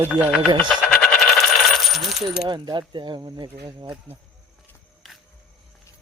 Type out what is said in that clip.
હજી આવે guys, message આવે ને દાંતે આવે મને એક વાતના.